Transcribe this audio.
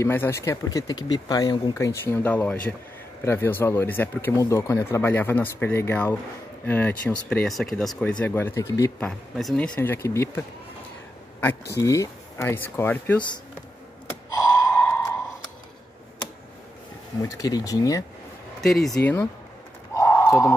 Mas acho que é porque tem que bipar em algum cantinho da loja pra ver os valores. É porque mudou. Quando eu trabalhava na Superlegal, tinha os preços aqui das coisas e agora tem que bipar. Mas eu nem sei onde é que bipa. Aqui, a Scorpius. Muito queridinha. Teresino. Todo mundo.